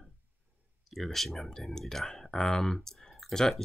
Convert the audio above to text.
읽으시면 됩니다. 그래서.